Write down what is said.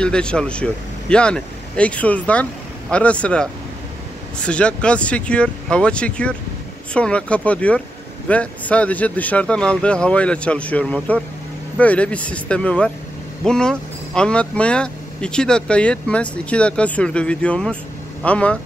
Şekilde çalışıyor. Yani egzozdan ara sıra sıcak gaz çekiyor, hava çekiyor, sonra kapatıyor ve sadece dışarıdan aldığı havayla çalışıyor motor. Böyle bir sistemi var. Bunu anlatmaya 2 dakika yetmez. 2 dakika sürdü videomuz ama.